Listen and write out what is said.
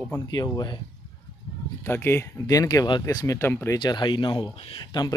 Open किया हुआ है ताकि दिन के वक्त इसमें टेम्परेचर हाई ना हो।